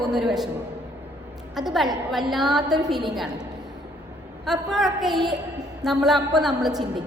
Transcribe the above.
പോകുന്നൊരു വിഷമം, അത് വല്ലാത്തൊരു ഫീലിംഗാണ്. അപ്പോഴൊക്കെ ഈ നമ്മൾ ചിന്തിക്കും.